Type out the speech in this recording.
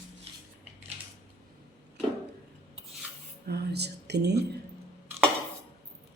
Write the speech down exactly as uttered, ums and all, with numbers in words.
ആവശ്യത്തിന്.